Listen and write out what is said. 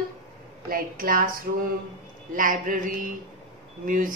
Like classroom, library, museum.